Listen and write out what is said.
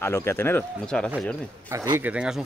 A lo que ateneros. Muchas gracias, Jordi. A ti, que tengas un